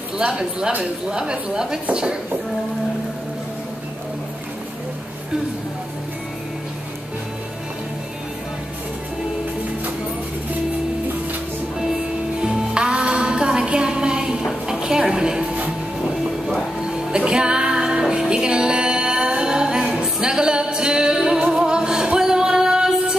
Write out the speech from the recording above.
Love is love is love is love, it's true. I'm gonna get me a Caribbean, the kind you can love and snuggle up to, with one of those.